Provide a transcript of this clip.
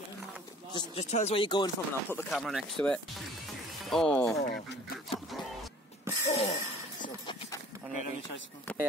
Just tell us where you're going from and I'll put the camera next to it. Oh. Oh. Unlucky. Yeah.